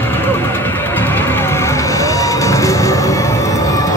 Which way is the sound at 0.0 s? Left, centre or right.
Centre.